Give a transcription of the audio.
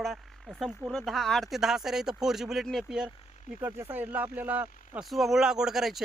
संपूर्ण 8 ते 10 सऱ्या इथं 4G bullet Napier. इकडच्या साईडला आपल्याला सुबाबूळ लागवड करायची.